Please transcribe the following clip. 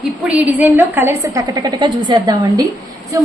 ఇప్పుడు ఈ డిజైన్ లో కలర్స్ టకటకటక చూసేద్దామండి. సో.